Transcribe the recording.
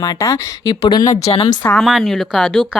ఇప్పుడున్న జనం సామాన్యులు కాదు.